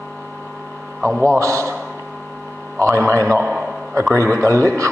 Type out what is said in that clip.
And whilst I may not agree with the literal